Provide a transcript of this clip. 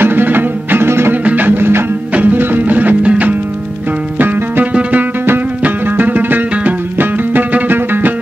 (no speech)